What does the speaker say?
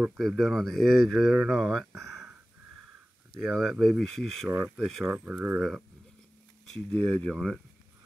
Work they've done on the edge there or not. Yeah, that baby, she's sharp. They sharpened her up. She the edge on it.